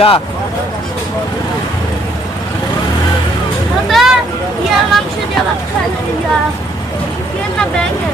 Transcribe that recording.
ইয়ার মাংস দিয়ে ভাত খাই, ইয়া না ব্যাঙের।